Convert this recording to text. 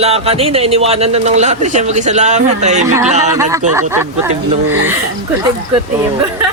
Kanina, iniwanan na ng lahat. Eh, siya mag-isa lang. Ay, bigla nagkukutib-kutib nung Kutib-kutib.